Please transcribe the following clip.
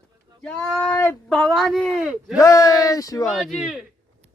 Jai Bhavani. Jai Shivaji.